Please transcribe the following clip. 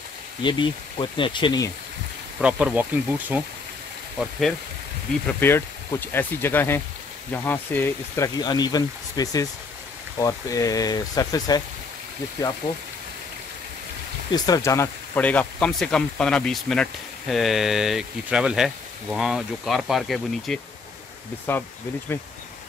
ये भी कोई इतने अच्छे नहीं हैं। Proper walking boots हों और फिर बी प्रिपेयर्ड। कुछ ऐसी जगह हैं जहाँ से इस तरह की अनइवन स्पेसेस और सरफेस है जिस पे आपको इस तरफ जाना पड़ेगा। कम से कम 15-20 मिनट की ट्रैवल है। वहाँ जो कार पार्क है वो नीचे बिस्सा विलेज में।